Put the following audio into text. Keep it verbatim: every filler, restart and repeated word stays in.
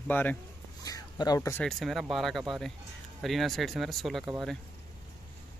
बार है और outer side से मेरा बारह का बार है और इनर साइड से मेरा सोलह का बार है।